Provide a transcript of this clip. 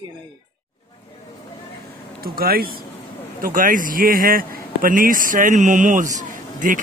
तो गाइस ये है पनीर स्टाइल मोमोज। देख।